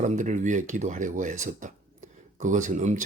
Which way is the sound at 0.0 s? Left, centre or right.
Right.